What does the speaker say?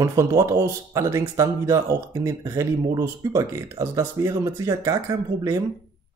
Und von dort aus allerdings dann wieder auch in den Rallye-Modus übergeht. Also das wäre mit Sicherheit gar kein Problem.